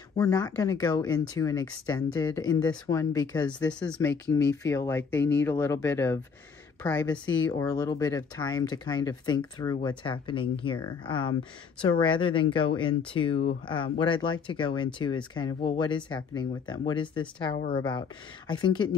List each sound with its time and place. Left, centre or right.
0.2 s speech: centre